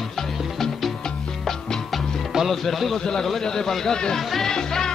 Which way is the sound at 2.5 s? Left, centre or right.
Centre.